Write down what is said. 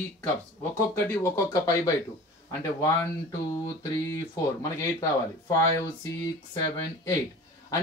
Cups, ఒక్కొక్కటి ఒక్కొక్క pi by 2 అంటే 1 2 3 4, మనకి 8 రావాలి. 5 6 7 8.